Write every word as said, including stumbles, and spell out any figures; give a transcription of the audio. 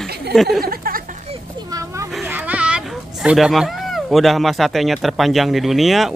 Si mama menjalan. Udah mah, udah mah satenya terpanjang di dunia.